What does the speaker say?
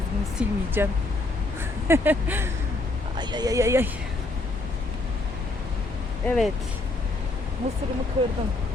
Bunu silmeyeceğim. Ay ay ay ay ay. Evet. Mısırımı kırdım.